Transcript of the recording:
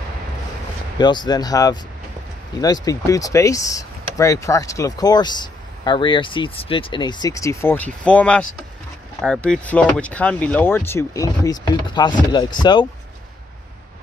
We also then have a nice big boot space, very practical of course. Our rear seat split in a 60-40 format. Our boot floor, which can be lowered to increase boot capacity like so.